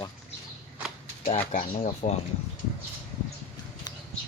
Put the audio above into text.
แต่อาการมันก็ฟ้องอยู่